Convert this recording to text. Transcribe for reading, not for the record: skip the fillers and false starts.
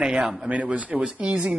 a.m. I mean, it was easy.